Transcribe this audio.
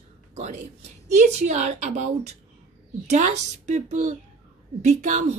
করে। Each year about dash people become.